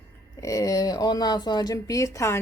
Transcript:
Ondan sonra bir tane.